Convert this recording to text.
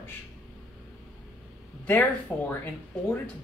Therefore, in order to